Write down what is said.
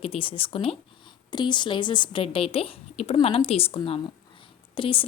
తీసేసుకుని 3 slices bread అయితే ఇప్పుడు మనం తీసుకుందాము. 3.